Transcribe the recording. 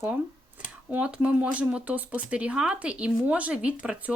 От ми можемо то спостерігати і може відпрацьовувати.